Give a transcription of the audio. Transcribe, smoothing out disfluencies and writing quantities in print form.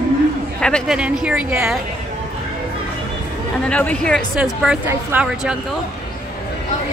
Haven't been in here yet. And then over here it says Birthday Flower Jungle.